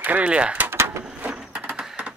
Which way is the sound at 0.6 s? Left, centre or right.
Right.